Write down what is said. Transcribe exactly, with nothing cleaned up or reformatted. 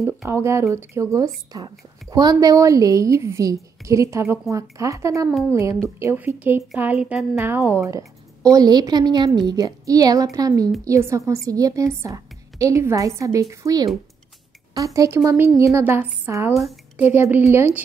Ao garoto que eu gostava. Quando eu olhei e vi que ele estava com a carta na mão lendo, eu fiquei pálida na hora. Olhei para minha amiga e ela para mim e eu só conseguia pensar: ele vai saber que fui eu. Até que uma menina da sala teve a brilhante